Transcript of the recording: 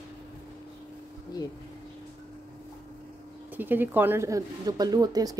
ये ठीक है जी। कॉर्नर जो पल्लू होते हैं इसके।